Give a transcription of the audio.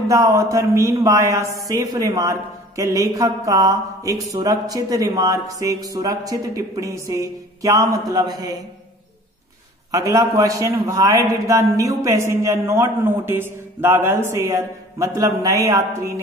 The author mean by a safe remark? के लेखक का एक सुरक्षित रिमार्क से, एक सुरक्षित टिप्पणी से क्या मतलब है? अगला question, why did the new passenger not notice the girl's hair? मतलब नए यात्री ने।